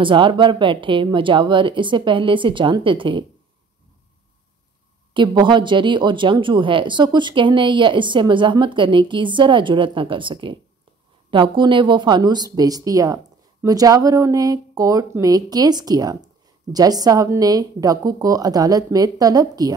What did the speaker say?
मज़ार पर बैठे मजावर इसे पहले से जानते थे कि बहुत जरी और जंगजू है, सो कुछ कहने या इससे मज़ाहमत करने की ज़रा जुर्रत न कर सके। डाकू ने वो फानूस बेच दिया। मुजावरों ने कोर्ट में केस किया। जज साहब ने डाकू को अदालत में तलब किया।